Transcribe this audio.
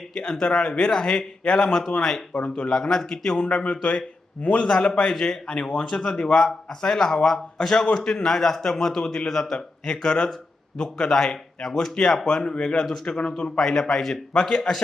की अंतराळवीर आहे याला महत्त्व नाही, परंतु लग्नात किती हुंडा मिळतोय, मूल झालं पाहिजे आणि वंशाचा दिवा असायला हवा, अशा गोष्टींना जास्त महत्त्व दिलं जातं. हे खरंच दुःखद आहे. या गोष्टी आपण वेगळ्या दृष्टिकोनातून पाहिल्या पाहिजेत. बाकी अशा.